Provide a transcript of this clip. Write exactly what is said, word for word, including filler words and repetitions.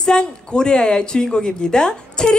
울산 고래야의 주인공입니다. 체리.